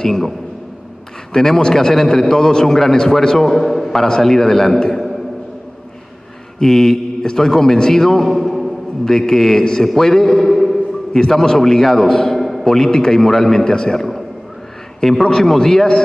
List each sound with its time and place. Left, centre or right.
0.0 s a man's voice: centre
1.3 s a man's voice: centre
6.6 s a man's voice: centre
11.1 s a man's voice: centre
12.4 s a sound: centre
12.6 s a man's voice: centre